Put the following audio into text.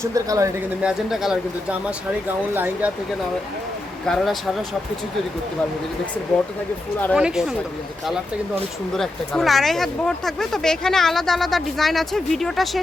সুন্দর কালার, এটা কিন্তু ম্যাজেন্টা কালার, কিন্তু জামা, শাড়ি, গাউন, লেহেঙ্গা থেকে গারারা, সারা সব কিছু তৈরি করতে পারবেন। এটা দেখছেন বড়টা থাকে ফুল 2.5 হাত অনেক সুন্দর। থাকবে, কিন্তু কালারটা কিন্তু অনেক সুন্দর একটা কালার। ফুল 2.5 হাত বহর থাকবে। তবে এখানে আলাদা আলাদা ডিজাইন আছে। ভিডিওটা শেষ।